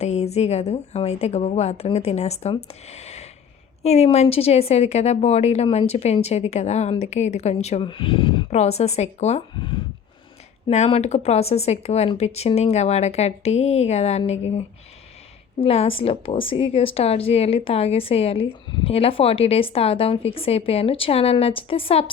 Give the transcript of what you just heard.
Easy కాదు. అవైతే గబగబా ఆత్రంగా తినేస్తాం. ఇది మంచి చేసేది కదా, బాడీలో మంచి పెంచేది కదా, అందుకే ఇది కొంచెం ప్రాసెస్ ఎక్కువ. నా మటుకు ప్రాసెస్ ఎక్కువ అనిపించింది. ఇంకా వడకట్టి ఇక దాన్ని గ్లాస్లో పోసి ఇక స్టార్ట్ చేయాలి, తాగేసేయాలి. ఇలా 40 డేస్ తాగుదామని ఫిక్స్ అయిపోయాను. ఛానల్ నచ్చితే.